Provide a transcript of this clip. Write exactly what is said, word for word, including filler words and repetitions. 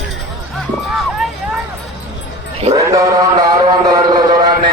రెండో రౌండ్ ఆరు వందల అడుగుల దూరాన్ని.